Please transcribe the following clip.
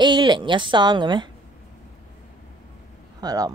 A013嘅咩？係啦。